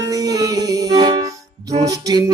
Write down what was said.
నీ దృష్టి.